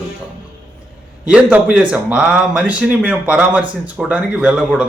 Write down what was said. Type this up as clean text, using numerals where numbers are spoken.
ఏం తప్పు చేసాం? మా మనిషిని మేము పరామర్శించుకోవడానికి వెళ్ళకూడదు.